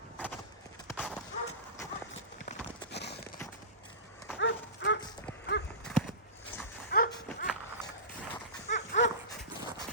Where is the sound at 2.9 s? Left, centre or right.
Left.